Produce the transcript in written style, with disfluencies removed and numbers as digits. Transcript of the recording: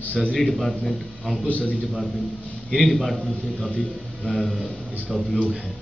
Surgery department, onco surgery department, इन्हीं department में काफ़ी इसका उपयोग है।